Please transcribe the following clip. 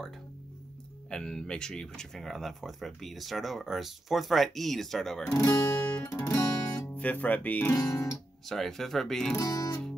And make sure you put your finger on that 4th fret B to start over, or 4th fret E to start over. 5th fret B, sorry, 5th fret B,